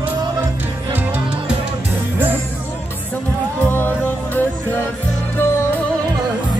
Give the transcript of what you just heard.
Samo mi hladan vetar dolazi.